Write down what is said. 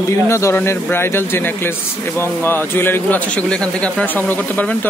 বিভিন্ন ধরনের ব্রাইডাল যে নেকলেস এবং জুয়েলারিগুলো আছে সেগুলো এখান থেকে আপনারা সংগ্রহ করতে পারবেন। তো।